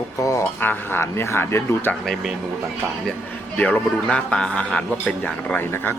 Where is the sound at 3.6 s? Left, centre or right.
Left.